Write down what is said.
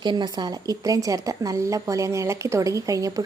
Chicken masala ഇത്രയും ചേർത്ത് നല്ല പോലെ അങ്ങ് ഇളക്കി തുടങ്ങി കഴിഞ്ഞപ്പോൾ.